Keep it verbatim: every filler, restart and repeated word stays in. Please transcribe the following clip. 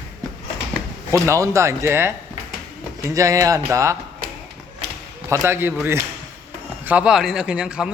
곧 나온다 이제. 긴장해야 한다. 바닥이 물이 가봐 아리나 그냥 가면.